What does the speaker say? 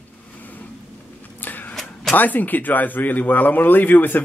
I think it drives really well. I'm going to leave you with a